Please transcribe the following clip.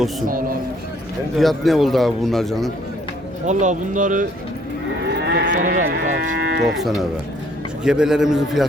Olsun. Sağ ol abi. Fiyat ne oldu abi bunlar canım? Vallahi bunları 90'a aldık abi. 90 lira. Şu gebelerimizin fiyatı.